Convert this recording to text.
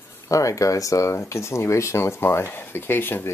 Alright guys, continuation with my vacation video.